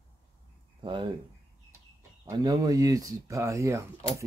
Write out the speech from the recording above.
So I normally use this part here off the